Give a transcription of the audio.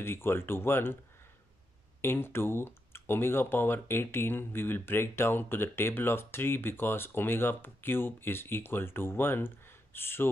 Equal to 1 into omega power 18. We will break down to the table of 3 because omega cube is equal to 1. So